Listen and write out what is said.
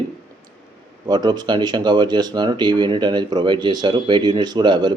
Wardrobes condition cover చేస్తున్నాను. TV unit అనేది provide చేశారు. బెడ్ యూనిట్స్ కూడా అవైలబుల్.